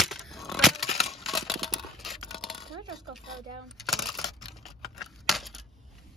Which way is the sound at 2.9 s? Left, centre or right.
Centre.